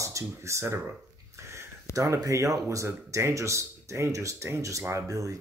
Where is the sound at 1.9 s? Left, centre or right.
Right.